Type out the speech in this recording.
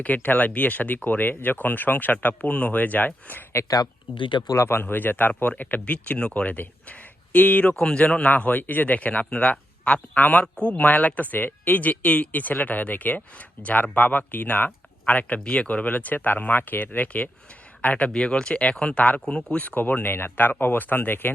ঠেলায় বিয়ে শাদী করে যখন সংসারটা পূর্ণ হয়ে যায়, একটা দুইটা পোলাপান হয়ে যায়, তারপর একটা বিচ্ছিন্ন করে দেয়। এই রকম যেন না হয়। এই যে দেখেন আপনারা, আমার খুব মায়া লাগতেছে এই যে এই ছেলেটাকে দেখে, যার বাবা কি না আরেকটা বিয়ে করে ফেলেছে, তার মাকে রেখে আরেকটা বিয়ে করেছে। এখন তার কোনো কুইজ খবর নেই না, তার অবস্থান দেখেন।